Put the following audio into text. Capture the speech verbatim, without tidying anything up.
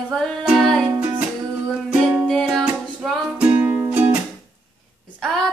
Never like to admit that I was wrong. 'Cause I